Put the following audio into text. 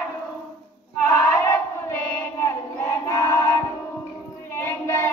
பாரப்புவே நல்ல நாடு. எங்கள்.